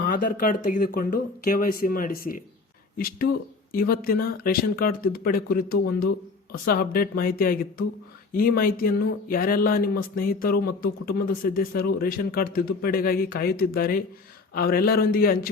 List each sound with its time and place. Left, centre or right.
0.0 s speech: left